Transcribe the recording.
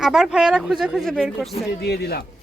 আবার ভাইয়ারা খুঁজে খুঁজে বের করছে। দিয়ে দিলাম।